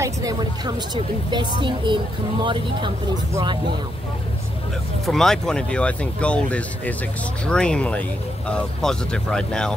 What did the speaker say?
Say to them when it comes to investing in commodity companies right now? From my point of view, I think gold is extremely positive right now.